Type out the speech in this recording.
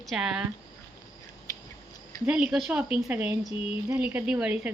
झाली का शॉपिंग सगळ्यांची? झाली का दिवाळी?